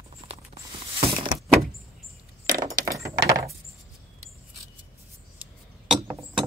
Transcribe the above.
(no speech)